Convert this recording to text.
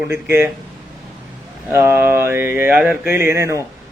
ಯಾರ್ಯಾರ ಕೈಲಿ ಏನೇನು.